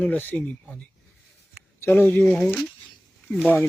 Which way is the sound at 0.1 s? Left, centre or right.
Left.